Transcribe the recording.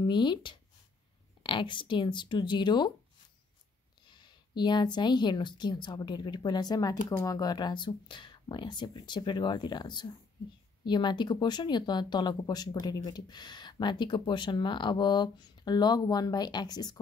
Limit x tends to 0। यहाँ चाहिँ हेर्नुहोस् के हुन्छ। अब डेरिभेटिभ पहिला चाहिँ माथिकोमा गरिरहेको छु म, यहाँ सेपरेट सेपरेट गरिदिइरहेको छु। यो माथिको पोर्सन, यो तलको पोर्सनको डेरिभेटिभ। माथिको पोर्सनमा अब लग 1 बाई एक्स।